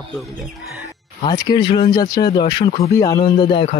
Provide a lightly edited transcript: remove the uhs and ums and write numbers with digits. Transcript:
আজকের ঝুলন যাত্রার দর্শন খুবই আনন্দদায়ক।